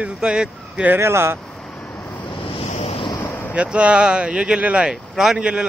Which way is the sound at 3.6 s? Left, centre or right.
Centre.